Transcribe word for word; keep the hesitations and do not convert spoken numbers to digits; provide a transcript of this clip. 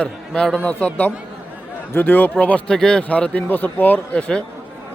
Maradona Saddam, যদিও প্রবাস থেকে সাড়ে তিন বছর পর এসে।